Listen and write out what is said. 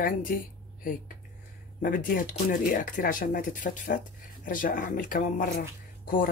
عندي هيك، ما بديها تكون رقيقة كتير عشان ما تتفتفت. ارجع اعمل كمان مرة كورة.